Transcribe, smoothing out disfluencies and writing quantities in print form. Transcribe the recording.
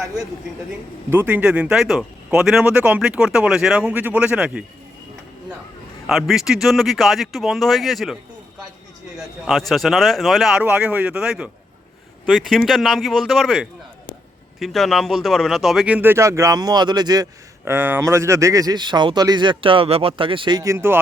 লাগবে 2-3টে দিন। 2-3টে দিন, তাই তো? কদিনের মধ্যে কমপ্লিট করতে বলেছে, এরকম কিছু বলেছে নাকি? না। আর বৃষ্টির জন্য কি কাজ একটু বন্ধ হয়ে গিয়েছিল? একটু কাজ পিছিয়ে গেছে। আচ্ছা আচ্ছা, নইলে আরও আগে হয়ে যেত, তাই তো? তো এই থিমটার নাম কি বলতে পারবে? থিমটার নাম বলতে পারবে না। তবে কিন্তু এটা গ্রাম্য আদলে যে আমরা যেটা দেখেছি সাঁওতালি যে একটা ব্যাপার থাকে, সেই কিন্তু।